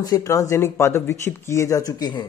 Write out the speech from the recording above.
से ट्रांसजेनिक पादप विकसित किए जा चुके हैं?